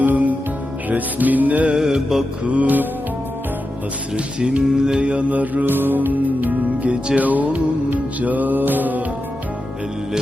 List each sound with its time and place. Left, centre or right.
0.0 s music: right
1.7 s music: centre
2.4 s mantra: right
4.4 s music: right
5.6 s music: right